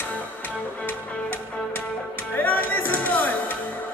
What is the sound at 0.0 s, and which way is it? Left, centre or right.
Music, left.